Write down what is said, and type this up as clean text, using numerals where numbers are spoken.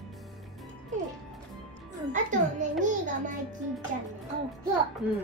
うん。あとね、2位がマイキーチャンネル。うん。